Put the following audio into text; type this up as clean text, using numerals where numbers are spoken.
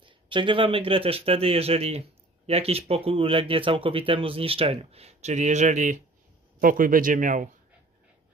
Przegrywamy grę też wtedy, jeżeli jakiś pokój ulegnie całkowitemu zniszczeniu. Czyli jeżeli pokój będzie miał